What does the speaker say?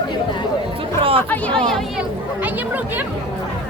สุดรอสุดรอ ยิ้มลูกยิ้ม